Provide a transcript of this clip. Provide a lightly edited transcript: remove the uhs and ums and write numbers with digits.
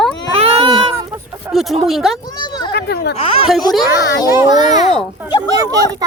네. 이거 중복인가? 똑같은 거. 개구리? 오. 신기한 캐릭터.